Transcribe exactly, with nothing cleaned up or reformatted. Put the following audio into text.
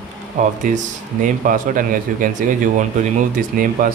of this name password, and as you can see guys, you want to remove this name password.